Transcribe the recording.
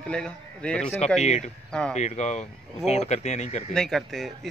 निकलेगा। रेट मतलब उसका पेट का वो काउंट करते हैं, नहीं करते? नहीं करते।